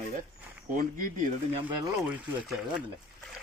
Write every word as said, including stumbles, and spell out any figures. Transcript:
ഇത് കോൺക്രീറ്റ് ചെയ്തിട്ട് ഞാൻ വെള്ളം ഒഴിച്ച് വെച്ചത് കണ്ടില്ലേ?